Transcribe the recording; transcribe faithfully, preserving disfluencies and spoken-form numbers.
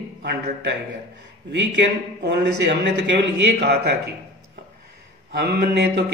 hundred tiger. We can only say, हमने तो केवल ये कहा था कि हमने तो।